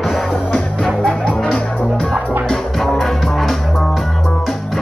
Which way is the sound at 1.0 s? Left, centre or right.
Centre.